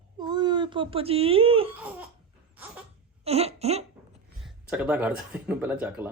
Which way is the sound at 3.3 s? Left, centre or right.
Right.